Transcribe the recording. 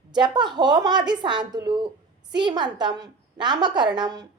జప హోమాది శాంతులు, సీమంతం, నామకరణం.